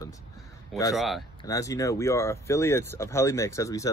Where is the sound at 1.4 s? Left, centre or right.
Centre.